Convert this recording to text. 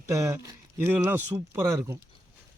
இதுவெல்லாம் சூப்பராக இருக்கும்.